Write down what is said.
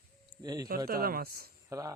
এই তরতাজা মাছ।